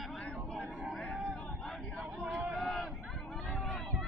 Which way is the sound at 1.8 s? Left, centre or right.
Centre.